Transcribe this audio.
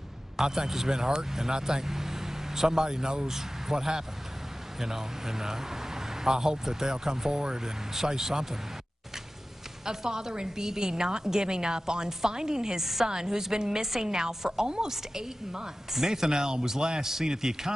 I think he's been hurt, and I think somebody knows what happened, you know, and I hope that they'll come forward and say something. A father in Beebe not giving up on finding his son who's been missing now for almost 8 months. Nathan Allen was last seen at the